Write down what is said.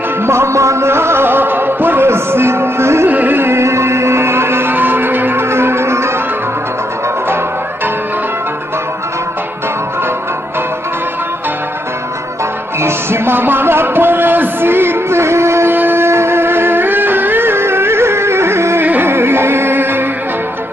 Mama ne-a părăsit. Și mama ne-a părăsit.